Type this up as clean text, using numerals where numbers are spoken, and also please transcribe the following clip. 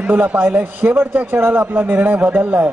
चेंडूला पाहिलंय, शेवटच्या क्षणाला आपला निर्णय बदललाय.